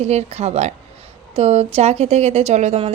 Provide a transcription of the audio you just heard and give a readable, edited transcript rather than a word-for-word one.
ছেলের খাবার। তো চা খেতে খেতে চলো তোমাদের।